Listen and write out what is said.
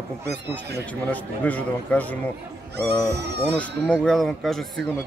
Nakon te skupštine ćemo nešto bliže da vam kažemo. Ono što mogu ja da vam kažem sigurno.